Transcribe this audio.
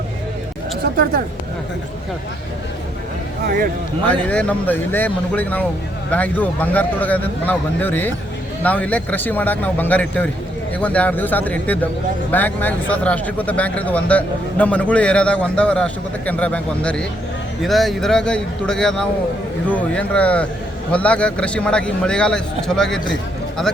ಇದೇ ನಮ್ದು ಇಲ್ಲೇ ಮನ್ಗಳಿಗೆ ನಾವು ಇದು ಬಂಗಾರ ತೊಡಗ ನಾವು ಬಂದೇವ್ರಿ. ನಾವು ಇಲ್ಲೇ ಕೃಷಿ ಮಾಡಕ್ಕೆ ನಾವು ಬಂಗಾರ ಇಟ್ಟೇವ್ರಿ. ಈಗ ಒಂದು 2 ದಿವಸ ಆತ್ರಿ ಇಟ್ಟಿದ್ದು. ಬ್ಯಾಂಕ್ ಮ್ಯಾಗ ವಿಶ್ವಾಸ, ರಾಷ್ಟ್ರೀಕೃತ ಬ್ಯಾಂಕ್ ರೀ ಇದು ಒಂದ. ನಮ್ಮ ಮನಗೂಳಿ ಏರಿಯಾದಾಗ ಒಂದ ರಾಷ್ಟ್ರೀಕೃತ ಕೆನರಾ ಬ್ಯಾಂಕ್ ಒಂದ ರೀ. ಇದ್ರಾಗ ಈಗ ತುಡಗ ನಾವು ಇದು ಏನರ ಹೊಲ್ದಾಗ ಕೃಷಿ ಮಾಡಕ್ಕೆ ಈಗ ಮಳೆಗಾಲ ಚಲೋ ಆಗೈತ್ರಿ. ಅದಕ್ಕೆ.